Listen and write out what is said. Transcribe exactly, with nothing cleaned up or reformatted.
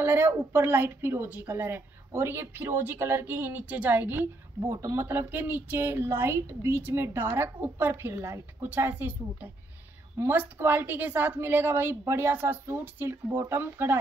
Colour है, ऊपर light फिरोजी कलर है और ये फिरोजी कलर की ही नीचे जाएगी बॉटम, मतलब के नीचे लाइट, बीच में डार्क, ऊपर फिर लाइट, कुछ ऐसे सूट है। मस्त क्वालिटी के साथ मिलेगा भाई, बढ़िया सा suit, silk bottom, कढ़ाई।